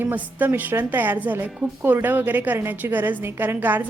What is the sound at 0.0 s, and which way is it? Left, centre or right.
A woman's voice, right.